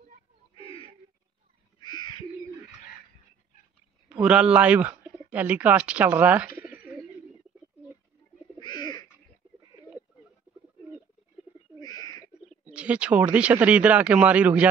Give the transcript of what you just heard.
पूरा live telecast चल रहा है। ये छोड़ दी छतरी, इधर आके मारी रुक जा।